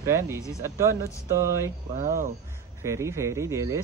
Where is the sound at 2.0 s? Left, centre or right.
Right.